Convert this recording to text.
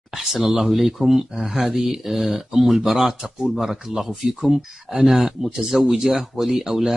أحسن الله إليكم. هذه أم البراء تقول: بارك الله فيكم، أنا متزوجة ولي أولاد.